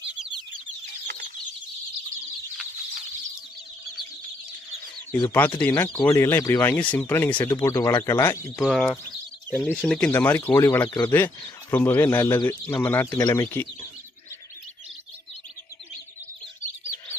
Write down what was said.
இது பார்த்துட்டிங்கன்னா கோழியெல்லாம் இப்படி வாங்கி சிம்பிளாக நீங்கள் செட்டு போட்டு வளர்க்கலாம். இப்போ கண்டிஷனுக்கு இந்த மாதிரி கோழி வளர்க்குறது ரொம்பவே நல்லது நம்ம நாட்டு நிலைமைக்கு.